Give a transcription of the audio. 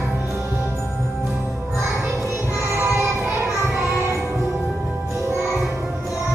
Podignite prema nebu.